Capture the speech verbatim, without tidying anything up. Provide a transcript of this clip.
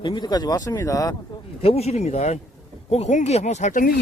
배 밑에까지 왔습니다. 대부실입니다. 고기 공기 한번 살짝.